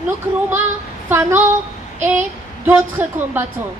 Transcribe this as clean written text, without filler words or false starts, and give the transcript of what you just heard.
Nkrumah, Fanon et d'autres combattants.